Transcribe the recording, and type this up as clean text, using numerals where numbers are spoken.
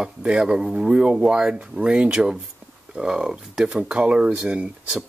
They have a real wide range of different colors and